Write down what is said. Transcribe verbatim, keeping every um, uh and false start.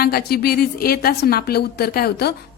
पूर्णांकाची बेरीज येत असून आपलं उत्तर काय होतं?